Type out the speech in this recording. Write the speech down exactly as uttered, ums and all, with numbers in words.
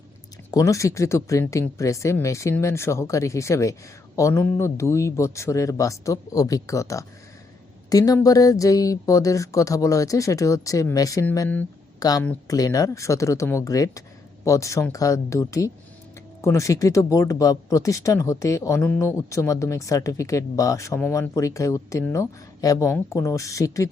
কোনো স্বীকৃত printing প্রেসে machine man সহকারী হিসেবে অনন্য দুই বছরের বাস্তব অভিজ্ঞতা। তিন নম্বরে যেই পদের কথা বলা হয়েছে সেটি হচ্ছে মেশিনম্যান কাম ক্লিনার, সতেরোতম গ্রেড, পদ সংখ্যা দুটি। কোনো স্বীকৃত বোর্ড বা প্রতিষ্ঠান হতে অনন্য উচ্চ মাধ্যমিক সার্টিফিকেট বা সমমান পরীক্ষায় উত্তীর্ণ এবং কোনো স্বীকৃত।